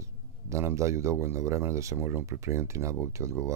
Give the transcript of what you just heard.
Da nam daju dovoljno vremena da se možemo pripremiti i nabaviti odgovarajuće.